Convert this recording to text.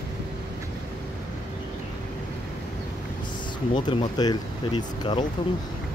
Смотрим отель Ритц Карлтон.